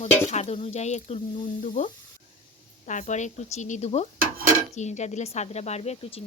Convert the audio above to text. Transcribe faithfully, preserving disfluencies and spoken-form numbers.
মধ্যে স্বাদ অনুযায়ী একটু নুন দেবো, তারপরে একটু চিনি দেবো। চিনিটা দিলে স্বাদটা বাড়বে, একটু চিনি।